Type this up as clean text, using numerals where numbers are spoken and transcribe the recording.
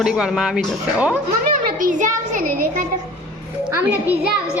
થોડીક વારમાં આવી જશે હો. મમ્મી, હમણાં પીઝા આવશે ને? દેખાતો હમણાં પીઝા આવશે.